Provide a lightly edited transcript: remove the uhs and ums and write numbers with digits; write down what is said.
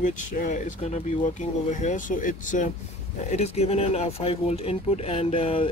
Which is going to be working over here. So it is given in a 5-volt input, and